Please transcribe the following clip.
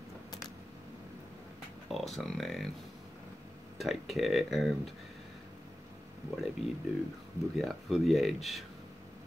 Awesome, man. Take care, and whatever you do, look out for the edge.